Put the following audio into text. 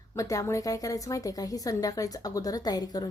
मग त्यामुळे काय करायचं माहिती आहे का, ही संध्याकाळीच अगोदर तयारी करून.